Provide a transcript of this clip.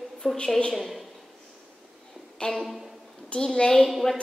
Frustration and delay.